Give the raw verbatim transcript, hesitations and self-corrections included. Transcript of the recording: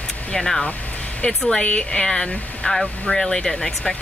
You know, it's late and I really didn't expect